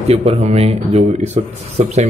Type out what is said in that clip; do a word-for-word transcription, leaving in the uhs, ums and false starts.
के ऊपर हमें जो इस वक्त सबसे।